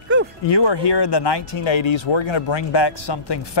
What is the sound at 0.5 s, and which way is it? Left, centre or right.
Speech, left.